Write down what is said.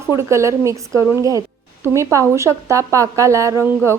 Food colour mix करून घ्यायचा. तुम्ही पाहू शकता पाकाला रंग.